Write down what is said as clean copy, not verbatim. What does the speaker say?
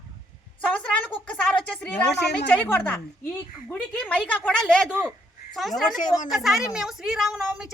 సంవత్సరానికి ఒక్కసారి వచ్చే శ్రీరామనవమి చేయకూడదా? ఈ గుడికి మైకా కూడా లేదు. సంవత్సరానికి ఒక్కసారి మేము శ్రీరామనవమి.